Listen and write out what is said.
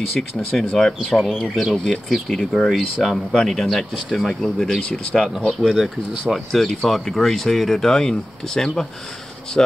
And as soon as I open the throttle a little bit, it'll be at 50 degrees. I've only done that just to make it a little bit easier to start in the hot weather, because it's like 35 degrees here today in December. So.